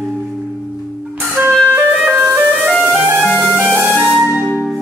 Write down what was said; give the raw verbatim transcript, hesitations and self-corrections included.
(no speech)